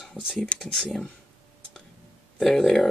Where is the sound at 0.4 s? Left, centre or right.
Centre.